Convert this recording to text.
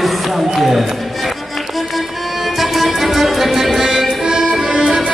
Санки.